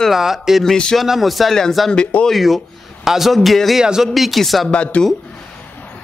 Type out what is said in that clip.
Émission na mosali ya Nzambe oyo azoguérir, azobikisa bato.